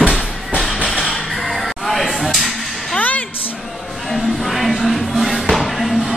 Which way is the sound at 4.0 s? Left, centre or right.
Centre.